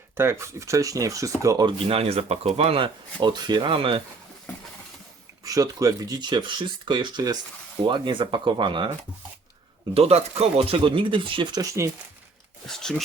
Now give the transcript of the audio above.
Tak jak wcześniej, wszystko oryginalnie zapakowane. Otwieramy. W środku, jak widzicie, wszystko jeszcze jest ładnie zapakowane. Dodatkowo, czego nigdy się wcześniej z czymś